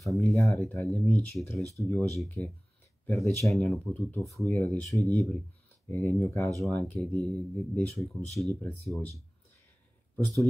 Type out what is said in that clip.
Familiari, tra gli amici, tra gli studiosi che per decenni hanno potuto fruire dei suoi libri e nel mio caso anche dei suoi consigli preziosi. Questo